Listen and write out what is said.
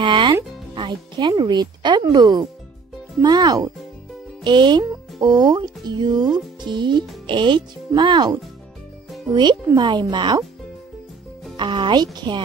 And I can read a book. Mouth. M-O-U-T-H, mouth. With my mouth, I can